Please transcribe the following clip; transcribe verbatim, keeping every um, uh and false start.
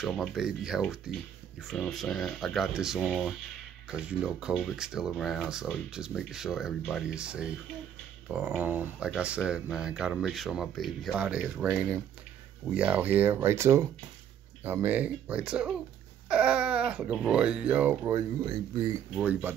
Sure my baby healthy. You feel what I'm saying? I got this on because you know COVID's still around, so just making sure everybody is safe. But um, like I said, man, gotta make sure my baby healthy. It's raining. We out here, right too? I mean, right too? Ah, look at Roy, yo, Roy, you ain't beat. Roy, you about